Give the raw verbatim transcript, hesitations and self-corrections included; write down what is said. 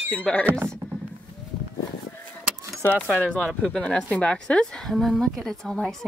Nesting bars. So that's why there's a lot of poop in the nesting boxes. And then look at it, it's all nice.